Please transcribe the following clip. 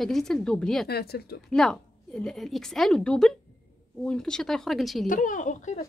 قلتي حتى ال double ياك؟ آه، حتى ال double. لا، ال XL وال double، ويمكن شي taille أخرى قلتي لي. trois وقيله.